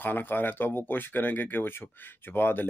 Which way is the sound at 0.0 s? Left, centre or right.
Left.